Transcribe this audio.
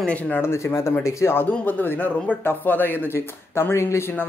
நடந்துச்சு மேத்தமெட்டிக்ஸ். அதுவும் வந்து பார்த்திங்கன்னா ரொம்ப டஃப்பாக தான் இருந்துச்சு. தமிழ் இங்கிலீஷ் என்ன.